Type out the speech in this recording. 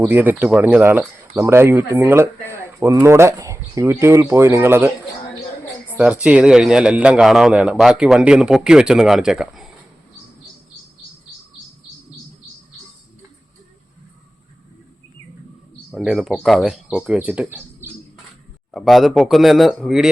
പുതിയതിട്ട് പണിഞ്ഞതാണ്. നമ്മുടെ ആ യൂട്യൂബ് നിങ്ങൾ ഒന്നുകൂടെ യൂട്യൂബിൽ പോയി നിങ്ങളത് സെർച്ച് ചെയ്ത് കഴിഞ്ഞാൽ എല്ലാം കാണാവുന്നതാണ്. ബാക്കി വണ്ടി ഒന്ന് പൊക്കി വെച്ചൊന്ന് കാണിച്ചേക്കാം. വണ്ടി ഒന്ന് പൊക്കാവേ, പൊക്കി വെച്ചിട്ട്. അപ്പോൾ അത് പൊക്കുന്നതെന്ന് വീഡിയോ.